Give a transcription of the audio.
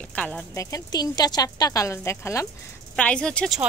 Colour দেখেন, তিনটা চারটা কালার দেখালাম। প্রাইস হচ্ছে।